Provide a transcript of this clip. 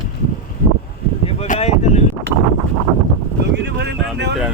हे बघा, इथं नवीन. मित्रांनो.